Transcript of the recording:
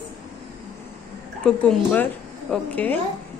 Cucumber, okay.